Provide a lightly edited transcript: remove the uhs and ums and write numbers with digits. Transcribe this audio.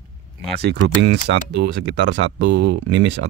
Masih grouping satu, sekitar satu mimis.